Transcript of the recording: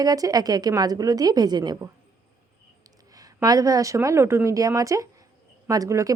গেছে, একে একে মাছগুলো দিয়ে ভেজে নেব। মাছ ভাজার সময় low to medium আঁচে মাছগুলোকে।